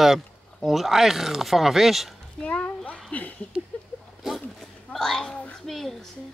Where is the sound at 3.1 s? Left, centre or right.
Left.